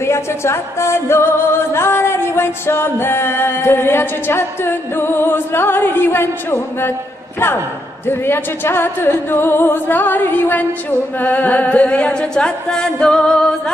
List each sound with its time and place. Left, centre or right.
0.0 s music: left
8.1 s music: left; by 13.6 s centre